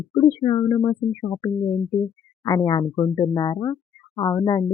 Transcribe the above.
ఇప్పుడు శ్రావణ మాసం షాపింగ్ ఏంటి అని అనుకుంటున్నారా? అవునండి.